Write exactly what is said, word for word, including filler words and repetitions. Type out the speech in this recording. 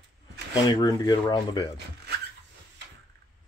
Plenty of room to get around the bed.